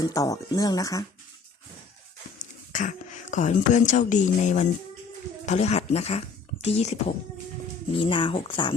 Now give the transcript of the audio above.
ต่อเนื่องนะคะ ค่ะ ขอให้เพื่อนๆโชคดีในวัน พฤหัสนะคะ ที่ 26 มีนา 63